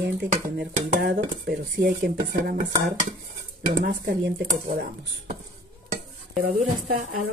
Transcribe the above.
Hay que tener cuidado, pero sí hay que empezar a amasar lo más caliente que podamos. La levadura está a la